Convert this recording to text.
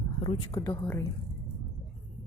Ручку догори.